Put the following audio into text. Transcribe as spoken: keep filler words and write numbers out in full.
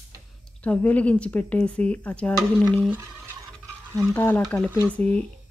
Stove వెలిగించి పెట్టేసి ఆ చారు గిన్నెని అంతా అలా కలిపేసి.